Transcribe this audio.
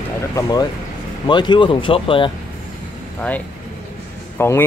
Đấy, rất là mới, mới thiếu cái thùng xốp thôi nha. Đấy. Còn nguyên.